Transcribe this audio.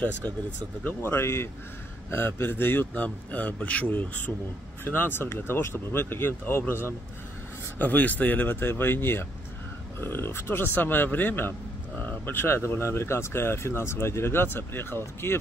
Часть, как говорится, договора и передают нам большую сумму финансов для того, чтобы мы каким-то образом выстояли в этой войне. В то же самое время большая довольно американская финансовая делегация приехала в Киев.